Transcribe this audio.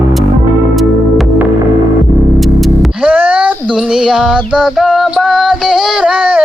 હે દુનિયા દગાબાજી રે.